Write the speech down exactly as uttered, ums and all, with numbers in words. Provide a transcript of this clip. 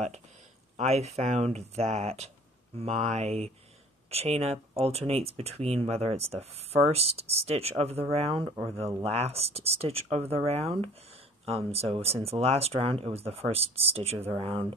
But I found that my chain up alternates between whether it's the first stitch of the round or the last stitch of the round. Um, so since the last round, it was the first stitch of the round.